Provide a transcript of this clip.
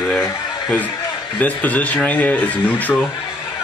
There, because this position right here is neutral.